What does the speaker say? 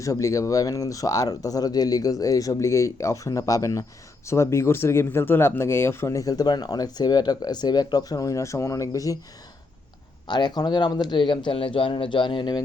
সব লিগে পাবেন কিন্তু, আর তাছাড়া যে লিগে এইসব লিগে এই অপশনটা পাবেন না। সো ভাই, বিগোর্সের গেম খেলতে হলে আপনাকে এই অপশন নিয়ে খেলতে পারেন। অনেক সেভে একটা অপশন, উইনার সমান অনেক বেশি। আর এখনও যারা আমাদের টেলিগ্রাম চ্যানেলে জয়েন হয়ে নেবেন।